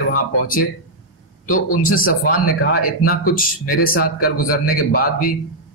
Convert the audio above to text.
वहां पहुंचे तो उनसे सफ़वान ने कहा, इतना कुछ मेरे साथ कर गुजरने के बाद भी।